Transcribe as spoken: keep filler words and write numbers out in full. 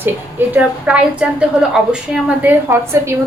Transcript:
এটা প্রাইস জানতে হলে অবশ্যই আমাদের হোয়াটসঅ্যাপ, ইমো।